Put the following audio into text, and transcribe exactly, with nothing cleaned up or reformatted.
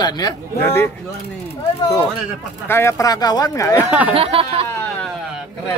Ya. Jadi tuh, kayak peragawan nggak ya? Keren.